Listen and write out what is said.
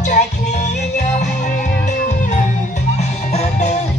ចែកគ្នាញ៉ាំរដូវ។